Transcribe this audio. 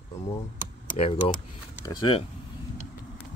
One more. There we go. That's it.